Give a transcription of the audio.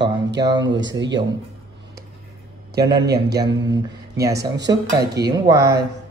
Toàn cho người sử dụng. Cho nên dần dần nhà sản xuất chuyển qua.